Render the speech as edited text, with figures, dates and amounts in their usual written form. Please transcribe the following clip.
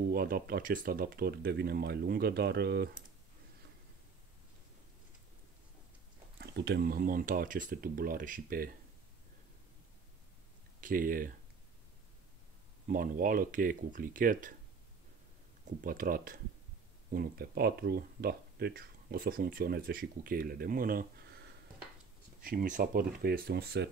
Acest adaptor devine mai lungă, dar putem monta aceste tubulare și pe cheie manuală, cheie cu clichet, cu pătrat 1 pe 4, da, deci o să funcționeze și cu cheile de mână și mi s-a părut că este un set.